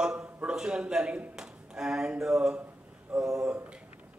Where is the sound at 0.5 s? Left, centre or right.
Centre.